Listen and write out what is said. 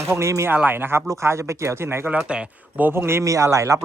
พวกนี้มีอะไหล่นะครับ ลูกค้าจะไปเกี่ยวที่ไหนก็แล้วแต่โบพวกนี้มีอะไหล่รับ